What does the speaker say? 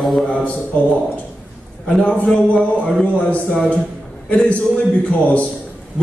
Our apps a lot. And after a while, I realized that it is only because